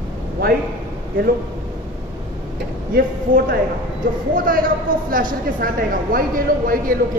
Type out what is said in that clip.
White yellow, ये fourth आएगा। जो फोर्थ आएगा आपको फ्लैशर के साथ आएगा, white yellow white yellow के।